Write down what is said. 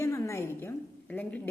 നന്നായിരിക്കും. അല്ലെങ്കിൽ.